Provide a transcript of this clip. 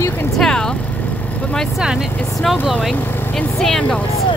You can tell, but my son is snowblowing in sandals.